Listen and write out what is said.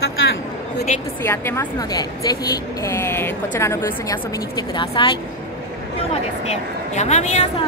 日間フーデックスやってますので、ぜひ、こちらのブースに遊びに来てください。今日はですね、山宮さん。